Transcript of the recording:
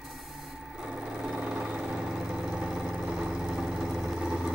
(no speech)